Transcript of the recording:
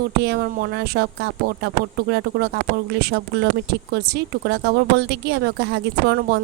উঠিয়ে আমার মনার সব কাপড় টাপড় টুকরা টুকরো কাপড়গুলি সবগুলো আমি ঠিক করছি। টুকরা কাপড় বলতে কি, আমি ওকে হাগিস পরানো বন্ধ।